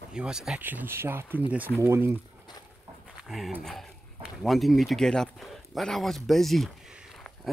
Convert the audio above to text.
He was actually shouting this morning and wanting me to get up, but I was busy.